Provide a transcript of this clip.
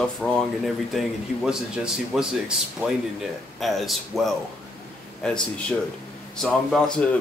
Wrong and everything, and he wasn't explaining it as well as he should. So I'm about to